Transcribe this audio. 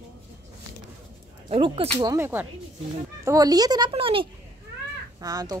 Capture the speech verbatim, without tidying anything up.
रुक कर शुभम एक बार, तो वो लिए थे ना अपनों ने। हाँ तो।